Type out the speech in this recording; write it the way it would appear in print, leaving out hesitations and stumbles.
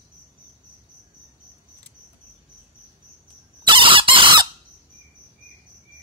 (no speech)